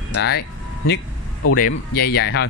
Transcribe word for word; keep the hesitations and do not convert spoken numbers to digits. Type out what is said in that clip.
Đấy, nhất ưu điểm dây dài hơn.